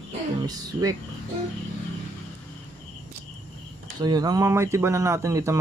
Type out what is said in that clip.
Pumiswik. So yun, ang mamaitiban na natin dito.